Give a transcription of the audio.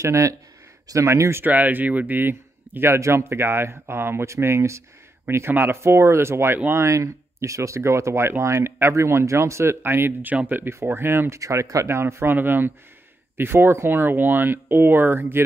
In it. So then my new strategy would be you got to jump the guy, which means when you come out of 4, there's a white line. You're supposed to go at the white line. Everyone jumps it. I need to jump it before him to try to cut down in front of him before corner 1 or get